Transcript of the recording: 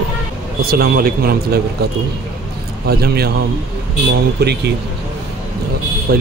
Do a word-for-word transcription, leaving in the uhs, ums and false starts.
अस्सलाम वालेकुम रहमतुल्लाहि व बरकातुहू। आज हम यहाँ मोहम्मदपुरी की।